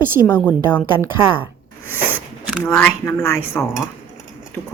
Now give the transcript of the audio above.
ไปชิมองุ่นดองกันค่ะ ว้ายน้ำลายสอ